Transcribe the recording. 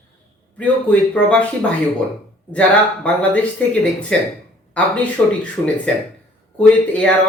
প্রিয় কুয়েত প্রবাসী ভাই বোন, যারা বাংলাদেশ থেকে দেখছেন, আপনি সঠিক শুনেছেন, কুয়েত।